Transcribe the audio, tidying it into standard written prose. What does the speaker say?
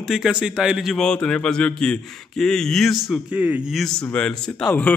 Ter que aceitar ele de volta, né? Fazer o quê? Que isso, velho. Você tá louco.